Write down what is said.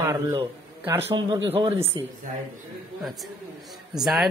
মারলো। কার সম্পর্কে খবর দিচ্ছি? আচ্ছা, জায়েদ।